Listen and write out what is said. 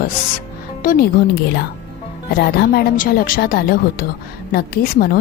बस, तो निघून गेला. राधा मॅडमच्या लक्षात आलं होतं, नक्कीच मनोज.